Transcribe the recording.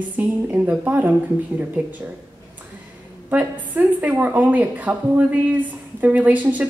Seen in the bottom computer picture. But since there were only a couple of these, the relationship